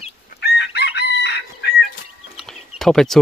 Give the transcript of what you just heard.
Thauj pais txug.